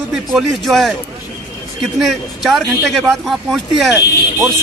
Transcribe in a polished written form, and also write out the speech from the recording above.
भी पुलिस जो है कितने 4 घंटे के बाद वहाँ पहुँचती है और।